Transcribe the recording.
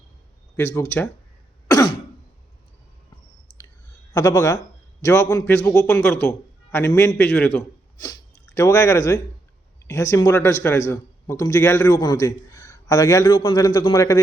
फेसबुकच्या. आता बघा, जेव्हा आपण फेसबुक ओपन करतो आणि मेन पेजवर येतो तेव्हा काय करायचं आहे, ह्या सिम्बॉलला टच करायचं, मग तुमची गॅलरी ओपन होते. आता गॅलरी ओपन झाल्यानंतर तुम्हाला एखादी